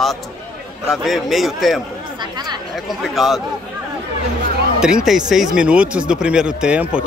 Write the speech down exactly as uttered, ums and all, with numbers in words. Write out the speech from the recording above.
Pra ver meio tempo. Sacanagem. É complicado. trinta e seis minutos do primeiro tempo.